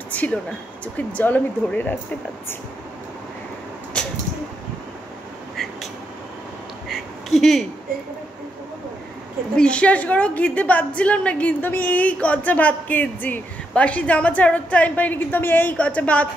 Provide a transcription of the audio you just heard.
ছিল না, চোখের জল আমি ধরে রাখতে পারছি। কি বিশ্বাস করো খেতে পাচ্ছিলাম না, কিন্তু আমি এই কচা ভাত খেয়েছি। বাসি জামা ছাড়ার টাইম পাইনি, কিন্তু আমি এই কচা ভাত।